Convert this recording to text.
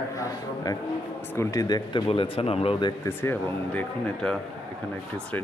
স্কুলটি দেখতে বলেছেন, আমরাও দেখতেছি। এবং দেখুন, এটা এখানে একটি শ্রেণী।